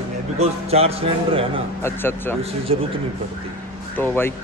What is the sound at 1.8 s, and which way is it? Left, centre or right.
Speech, centre.